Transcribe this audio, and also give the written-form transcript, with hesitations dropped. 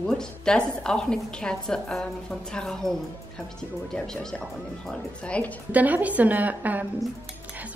Das ist auch eine Kerze von Zara Home, habe ich die geholt. Die habe ich euch ja auch in dem Haul gezeigt. Dann habe ich so eine